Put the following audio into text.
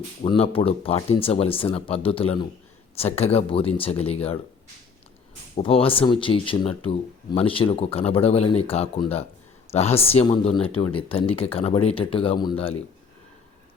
ఉన్నప్పుడు పాటించవలసిన పద్ధతులను చక్కగా బోధించగలిగాడు. ఉపవాసము చేయుచున్నట్టు మనుషులకు కనబడవలనే కాకుండా రహస్యమందున్నటువంటి తండ్రికి కనబడేటట్టుగా ఉండాలి.